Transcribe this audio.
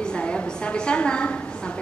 Saya besar di sana sampai.